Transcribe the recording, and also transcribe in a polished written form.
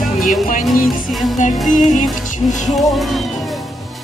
Не маните на берег чужой.